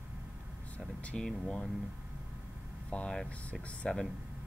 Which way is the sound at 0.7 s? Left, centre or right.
Left.